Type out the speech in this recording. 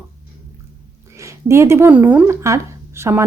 দিয়ে দেব নুন আর সামান্য।